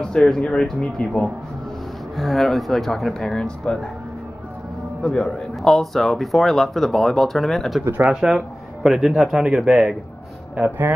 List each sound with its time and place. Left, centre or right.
0.0 s speech: centre
2.1 s speech: centre
5.0 s speech: centre
8.0 s speech: centre
10.5 s speech: right